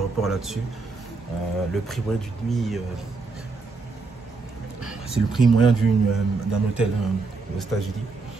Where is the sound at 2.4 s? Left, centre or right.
Centre.